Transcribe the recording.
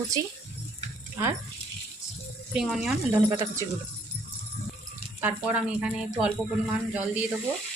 কুচি আর spring onion, ধনেপাতা কুচিগুলো। তারপর আমি এখানে একটু অল্প পরিমাণ জল দিয়ে দেবো।